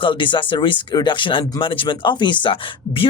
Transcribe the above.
Disaster Risk Reduction and Management Office, Bureau.